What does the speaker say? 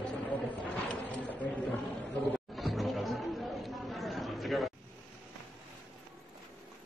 Take care.